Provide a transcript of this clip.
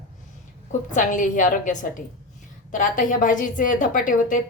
खूप चांगली ही आरोग्यासाठी. तर आता ह्या भाजीचे धपाटे होते.